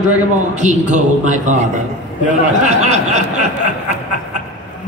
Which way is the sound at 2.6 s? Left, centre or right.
Right.